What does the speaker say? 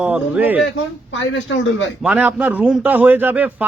রে। এখন 5 star hotel ভাই। মানে আপনার রুমটা হয়ে যাবে।